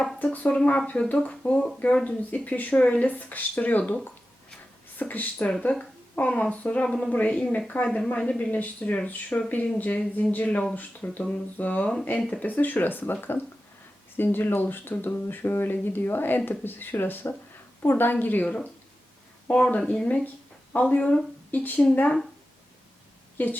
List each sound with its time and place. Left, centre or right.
0.2 s speech: left
6.8 s speech: centre
7.1 s speech: left
14.3 s speech: left
18.4 s speech: centre
23.4 s speech: left